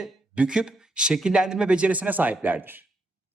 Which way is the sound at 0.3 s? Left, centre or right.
Centre.